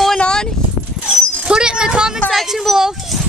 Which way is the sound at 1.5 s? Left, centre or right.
Centre.